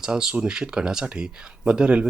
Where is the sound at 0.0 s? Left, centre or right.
Centre.